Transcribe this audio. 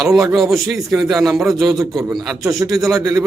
ভালো লাগলে অবশ্যই স্ক্রিনে দেওয়া নাম্বারে যোগাযোগ করবেন। আর 64 জেলায় ডেলিভারি।